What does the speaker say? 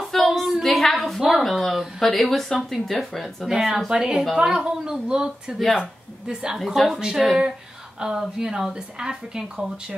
Films, they have a formula, but it was something different. So that's but it brought a whole new look to this culture of, you know, this African culture.